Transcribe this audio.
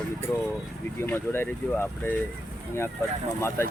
મિત્રો, વિડીયોમાં જોડાઈ રહેજો. આપણે અહીંયા કચ્છમાં માતાજી.